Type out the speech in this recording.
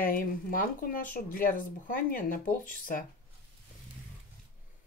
Манку нашу для разбухания на полчаса.